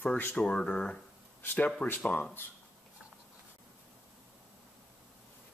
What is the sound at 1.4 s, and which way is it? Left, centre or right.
Speech, left.